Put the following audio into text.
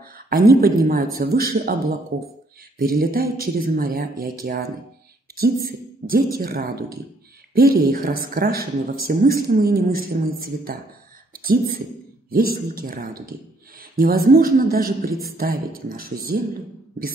Они поднимаются выше облаков, перелетают через моря и океаны. Птицы – дети радуги. Перья их раскрашены во все мыслимые и немыслимые цвета. Птицы – вестники радуги. Невозможно даже представить нашу Землю без